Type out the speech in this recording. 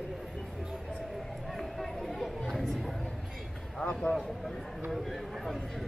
Hapa.